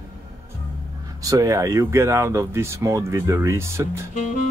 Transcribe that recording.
So yeah, you get out of this mode with the reset.